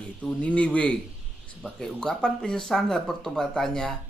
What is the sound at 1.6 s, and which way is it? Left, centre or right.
Speech, centre.